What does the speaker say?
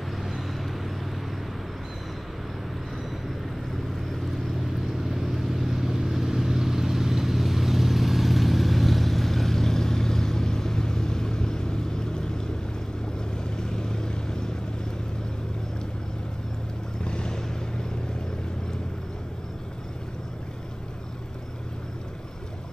(no speech)